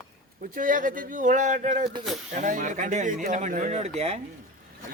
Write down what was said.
ಹುಚ್ಚು ಯಾಕತ್ತಿದ್ವಿ, ಹುಳ ಆಟಾಡತ್ತಿದ್ವಿ. ನೋಡಿದ್ಯಾ?